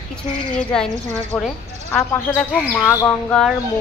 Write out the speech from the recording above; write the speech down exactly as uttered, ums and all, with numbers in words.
কিছুই নিয়ে যাইনি সঙ্গে করে। আর পাশে দেখো মা গঙ্গার।